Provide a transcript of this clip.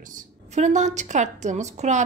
Fırından çıkarttığımız kurabiye.